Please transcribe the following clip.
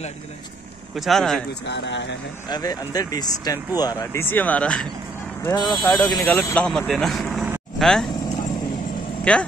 कुछ आ रहा है, कुछ आ रहा है। अबे अंदर टेम्पू आ रहा है, DCM आ रहा है। भैया थोड़ा साइड होके निकालो, टुड़ा मत देना। है क्या?